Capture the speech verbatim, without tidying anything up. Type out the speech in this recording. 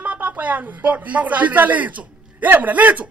Mapako yaanong. Bitsa letso. Ee mona letso.